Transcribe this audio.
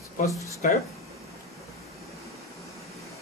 First step.